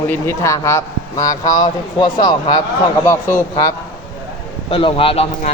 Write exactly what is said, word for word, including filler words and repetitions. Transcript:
ลิ้นทิศทางครับ มาเข้าที่ขั้วสองครับของกระบอกสูบครับ เปิดลงครับลองทำงาน